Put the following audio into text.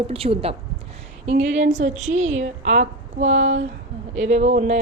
ఇప్పుడు చూద్దాం. ఇంగ్రీడియంట్స్ వచ్చి ఆక్వా ఏవేవో ఉన్నాయి.